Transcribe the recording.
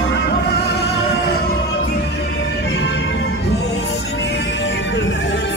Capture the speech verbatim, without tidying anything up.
Усміхнеться.